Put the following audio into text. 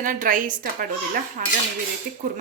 ಜನ ಡ್ರೈ ಇಷ್ಟಪಡೋದಿಲ್ಲ, ಆಗ ನೀವು ಈ ರೀತಿ ಕುರ್ಮ.